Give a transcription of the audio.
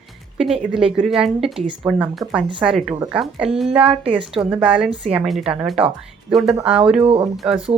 പിന്നെ ഇതിലേക്കൊരു 2 ടീസ്പൂൺ നമുക്ക് പഞ്ചസാര ഇട്ട് കൊടുക്കാം. എല്ലാ ടേസ്റ്റും ഒന്ന് ബാലൻസ് ചെയ്യാൻ വേണ്ടിയിട്ടാണ് കേട്ടോ. ഇതുകൊണ്ട് ആ ഒരു